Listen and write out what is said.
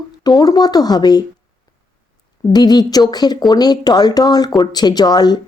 তোর মতো হবে। দিদির চোখের কোণে টলটল করছে জল।